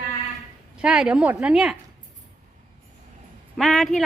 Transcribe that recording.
ใช่เดี๋ยวหมดนะเนี่ย มาที่